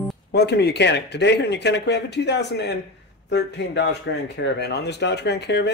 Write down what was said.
Welcome to Youkanic. Today here in Youkanic we have a 2013 Dodge Grand Caravan. On this Dodge Grand Caravan